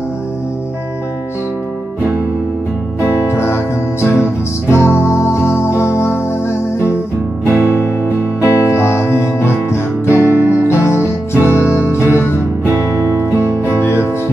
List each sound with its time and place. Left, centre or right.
3.0 s music: left
8.4 s music: left
10.2 s music: right
10.7 s music: left